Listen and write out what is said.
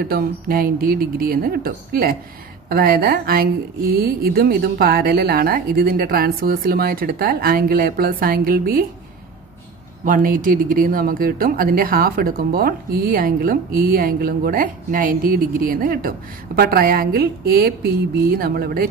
കിട്ടും? 90 ഡിഗ്രി എന്ന് കിട്ടും, ഇല്ലേ? അതായത് ഈ ഇതും ഇതും പാരലലാണ്. ഇത് ഇതിന്റെ ട്രാൻസ്വേഴ്സലുമായിട്ടെടുത്താൽ angle A plus angle B 180 degree എന്ന് നമുക്ക് കിട്ടും. അതിന്റെ ഹാഫ് എടുക്കുമ്പോൾ ഈ ആംഗിളും ഈ ആംഗിളും കൂടെ 90 ഡിഗ്രി എന്ന് കിട്ടും. അപ്പോൾ ട്രയാങ്കിൾ APB നമ്മളിവിടെ.